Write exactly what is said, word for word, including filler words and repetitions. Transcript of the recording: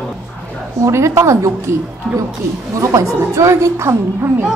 우리 일단은 뇨끼. 뇨끼. 무조건 있어야 돼. 쫄깃한 현미.